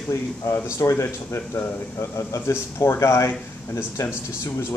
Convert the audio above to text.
The story of this poor guy and his attempts to sue his way.